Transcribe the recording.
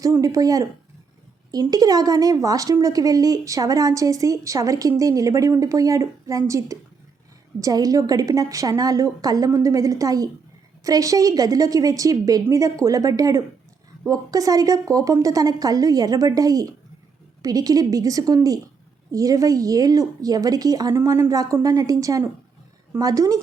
ఉండిపోయారు. ఇంటికి రాగానే వాష్రూంలోకి వెళ్ళి షవర్ ఆన్ చేసి షవర్ కిందే నిలబడి ఉండిపోయాడు రంజిత్. జైల్లో గడిపిన క్షణాలు కళ్ళ ముందు మెదులుతాయి. ఫ్రెష్ అయ్యి గదిలోకి వచ్చి బెడ్ మీద కూలబడ్డాడు. ఒక్కసారిగా కోపంతో తన కళ్ళు ఎర్రబడ్డాయి. పిడికిలి బిగుసుకుంది. 20 ఏళ్ళు ఎవరికీ అనుమానం రాకుండా నటించాను. మధుని.